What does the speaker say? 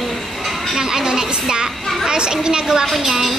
Ng isda. Tapos ang ginagawa ko niyan,